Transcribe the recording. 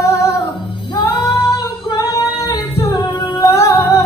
No greater love.